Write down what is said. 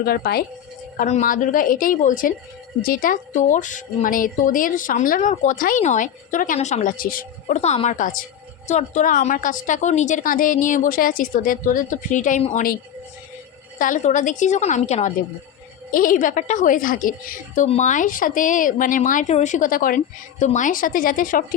দুর্গার পায়ে। কারণ মা দুর্গা এটাই বলছেন, যেটা তোর মানে তোদের সামলানোর কথাই নয়, তোরা কেন সামলাচ্ছিস? ওটা তো আমার কাজ। তোরা আমার কাজটাকেও নিজের কাঁধে নিয়ে বসে আছিস, তোদের তো ফ্রি টাইম অনেক, তাহলে তোরা দেখছিস যখন আমি কেন আর দেখবো? এই ব্যাপারটা হয়ে থাকে। তো মায়ের সাথে মানে মা একটু রসিকতা করেন, তো মায়ের সাথে যাতে সব ঠিক।